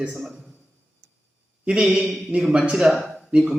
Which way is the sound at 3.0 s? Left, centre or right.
Centre.